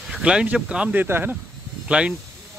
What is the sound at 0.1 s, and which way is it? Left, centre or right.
Speech, centre.